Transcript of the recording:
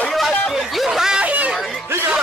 You brown here.